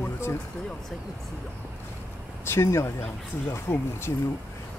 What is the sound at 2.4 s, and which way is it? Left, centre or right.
Speech, left.